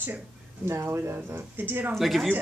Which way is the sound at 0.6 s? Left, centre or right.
Right.